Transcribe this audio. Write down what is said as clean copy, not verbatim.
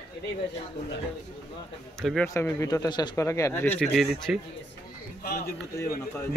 তো ভিউয়ার্স, আমি ভিডিওটা শেষ করার আগে অ্যাড্রেসটি দিয়ে দিচ্ছি।